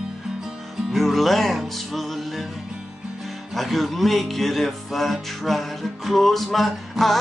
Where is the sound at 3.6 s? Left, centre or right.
Centre.